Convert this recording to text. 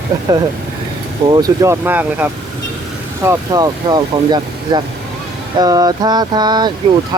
โอ้ สุดยอดมากเลยครับ ชอบ ชอบ ชอบ ผมอยาก ถ้าอยู่ไทย